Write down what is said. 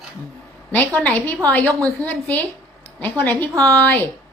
ไหนคนไหนพี่พลอยยกมือขึ้นสิไหนคนไหนพี่พลอย